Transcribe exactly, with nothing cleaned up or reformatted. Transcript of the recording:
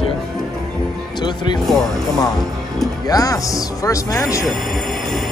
Two, three, four. Come on. Yes, first mansion.